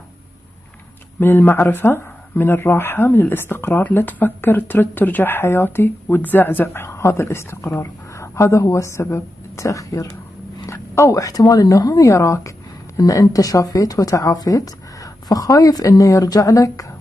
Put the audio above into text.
من المعرفة، من الراحة، من الاستقرار. لا تفكر ترد ترجع حياتي وتزعزع هذا الاستقرار. هذا هو السبب التأخير. أو احتمال أنه يراك أن أنت شافيت وتعافيت، فخايف أنه يرجع لك.